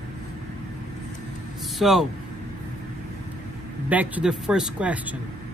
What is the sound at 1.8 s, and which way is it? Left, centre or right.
Speech, centre.